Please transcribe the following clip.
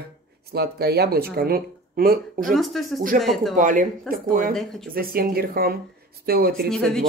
Сладкое яблочко. Ага. Ну, мы уже, стой, уже покупали такое за 7 дирхам. Стоило 32.